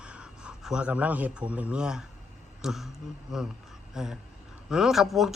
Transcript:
ผัวกำลังเฮ็ดผมให้เมีย เออ เขาปรุง